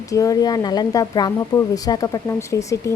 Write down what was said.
Deoria, Nalanda, Brahmapur, Visakhapatnam, Sri City,